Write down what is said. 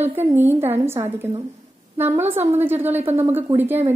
നീന്താനും സാധിക്കുന്നു. നമ്മളെ സംബന്ധിച്ചിടത്തോളം ഇപ്പം നമുക്ക് കുടിക്കാൻ വേണ്ടി